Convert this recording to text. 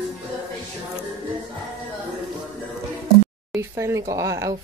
We finally got our elf.